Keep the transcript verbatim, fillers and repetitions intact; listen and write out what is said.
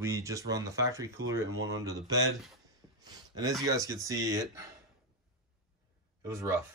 We just run the factory cooler and one under the bed. And as you guys can see, it, it was rough.